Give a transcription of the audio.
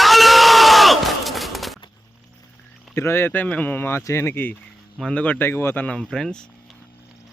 ఈరోజు అయితే మేము మా చేనుకి మందు కొట్టేకి పోతున్నాం ఫ్రెండ్స్.